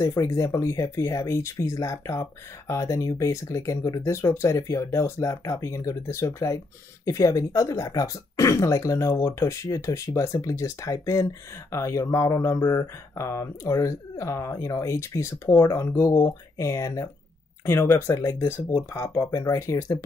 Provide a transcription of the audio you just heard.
Say for example, if you have HP's laptop, then you basically can go to this website. If you have Dell's laptop, you can go to this website. If you have any other laptops like Lenovo, Toshiba, simply just type in your model number or HP support on Google, and website like this would pop up. And right here, simply